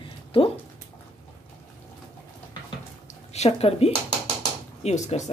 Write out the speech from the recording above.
तो शक्कर भी यूज़ कर सकते।